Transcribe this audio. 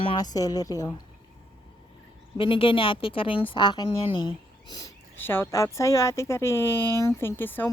Mga celery, oh. Binigay ni Ate Karing sa akin yan eh. Shout out sa'yo, Ate Karing. Thank you so